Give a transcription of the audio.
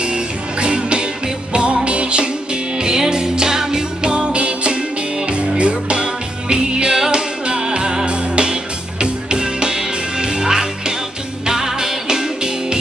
You can make me want you anytime you want to. You're burning me alive. I can't deny you.